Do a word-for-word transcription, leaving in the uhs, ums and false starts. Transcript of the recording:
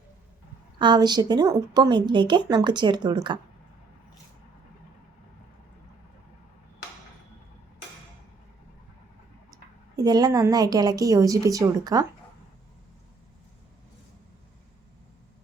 ആവശ്യത്തിന് ഉപ്പും ഇതിലേക്ക് നമുക്ക് ചേർത്ത് കൊടുക്കാം. ഇതെല്ലാം നന്നായിട്ട് ഇളക്കി യോജിപ്പിച്ച് കൊടുക്കാം.